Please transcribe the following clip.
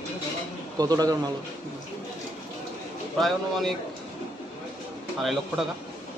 কত টাকার মাল? প্রায় অনুমানিক 2.5 লক্ষ টাকা।